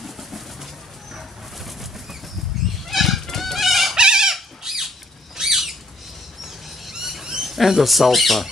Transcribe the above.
And a Salpa.